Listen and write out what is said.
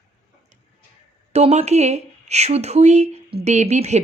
তোমাকে শুধুই দেবী ভেবে।